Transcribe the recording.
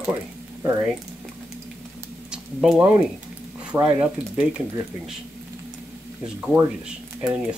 All right. Bologna fried up in bacon drippings is gorgeous. And then you